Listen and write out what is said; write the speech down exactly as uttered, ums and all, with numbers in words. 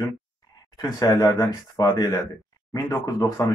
Bütün səylərdən istifadə elədi. min doqquz yüz doxsan.